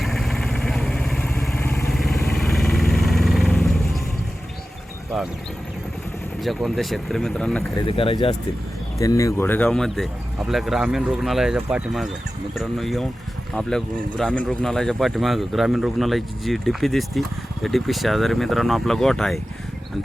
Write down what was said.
पहा मित्रांनो, ज्या कोणत्या शेतकरी मित्रांना खरेदी करायची असतील त्यांनी घोडेगावमध्ये आपल्या ग्रामीण रुग्णालयाच्या पाठीमागं मित्रांनो येऊन आपल्या ग्रामीण रुग्णालयाच्या पाठीमागं ग्रामीण रुग्णालयाची जी डीपी दिसती त्या डीपी शेजारी मित्रांनो आपला गोठा आहे. आणि.